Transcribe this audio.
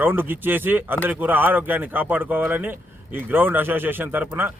గ్రౌండ్కి ఇచ్చేసి అందరికీ కూడా ఆరోగ్యాన్ని కాపాడుకోవాలని ఈ గ్రౌండ్ అసోసియేషన్ తరఫున.